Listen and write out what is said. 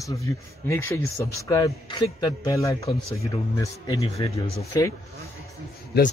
Review. Make sure you subscribe, click that bell icon so you don't miss any videos, okay? Let's